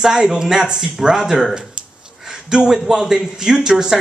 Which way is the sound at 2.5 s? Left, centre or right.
Centre.